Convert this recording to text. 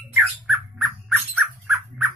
(no speech)